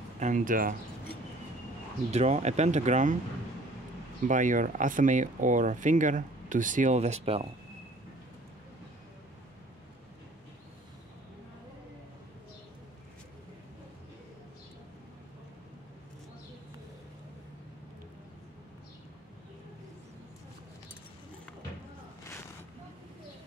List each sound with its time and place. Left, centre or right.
0.2 s speech: right
2.0 s speech: right
4.3 s speech: right